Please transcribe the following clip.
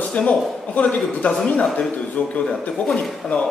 しても、これは結局豚積みになっているという状況であって、ここに。